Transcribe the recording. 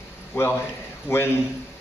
Well, when